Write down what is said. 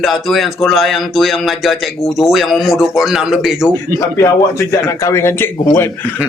Tu yang sekolah yang tu yang mengajar cikgu tu yang umur 26 lebih tu. Tapi awak sejak nak kahwin dengan cikgu kan.